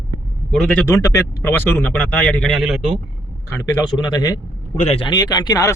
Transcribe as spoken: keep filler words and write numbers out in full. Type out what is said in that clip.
बडोद्याच्या दोन टप्प्यात प्रवास करून आपण आता या ठिकाणी आलेलो आहे. तो खांडपे गाव सोडून आता हे पुढे जायचं आणि एक आणखीन हा.